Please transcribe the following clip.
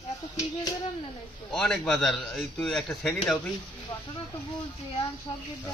এত কি বাজার আনলেন আজকে? অনেক বাজার। এই তুই একটা শ্রেণী দাও তুই। ঘটনা তো বলছি, এখন সব।